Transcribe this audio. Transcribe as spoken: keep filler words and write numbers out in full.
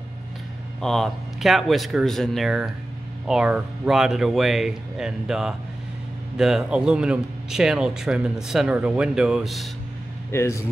Uh, cat whiskers in there are rotted away, and uh, the aluminum channel trim in the center of the windows is